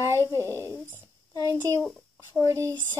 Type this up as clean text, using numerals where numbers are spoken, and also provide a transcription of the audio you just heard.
Is 1947.